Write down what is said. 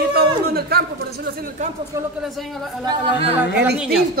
Uno en el campo, por decirlo así, en el campo, ¿qué es lo que le enseñan a la niña?